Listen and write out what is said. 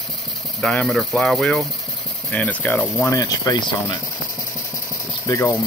diameter flywheel, and it's got a 1-inch face on it. This big old